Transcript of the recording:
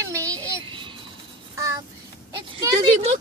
Me, it's Does he look